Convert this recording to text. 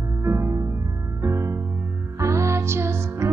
I just